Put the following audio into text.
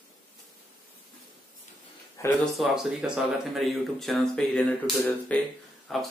Hello दोस्तों, आप सभी का स्वागत है मेरे YouTube channel पे हीरेंद्र ट्यूटोरियल्स पे। आप।